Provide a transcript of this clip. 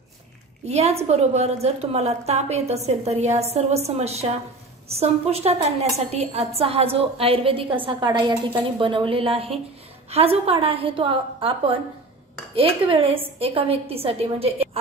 याचबरोबर जर तुम्हाला ताप येत असेल तर या सर्व समस्या संपुष्टात आणण्यासाठी आजचा हा जो आयुर्वेदिक असा काढा या ठिकाणी बनवलेला आहे. हा जो काढा आहे तो आपण एक वेळेस एका व्यक्तीसाठी म्हणजे.